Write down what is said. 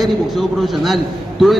Y boxeo profesional. Tuve